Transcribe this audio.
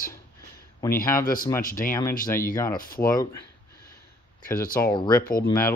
When you have this much damage that you gotta float, because it's all rippled metal.